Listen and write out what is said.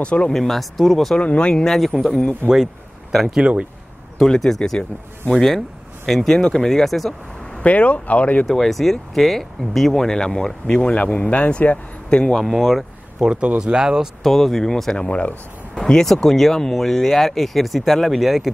Solo, me masturbo solo, no hay nadie junto. Güey, tranquilo, güey. Tú le tienes que decir: muy bien, entiendo que me digas eso, pero ahora yo te voy a decir que vivo en el amor, vivo en la abundancia, tengo amor por todos lados, todos vivimos enamorados. Y eso conlleva moldear, ejercitar la habilidad de que